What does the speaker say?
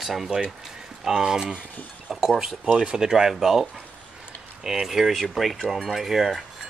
Assembly. Of course, the pulley for the drive belt. And here is your brake drum right here.